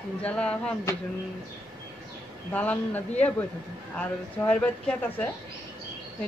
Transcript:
ইনশাল্লাহ ফাউন্ডেশন দালান দিয়ে বই থাকে। আর শহর বাদ খেত আছে।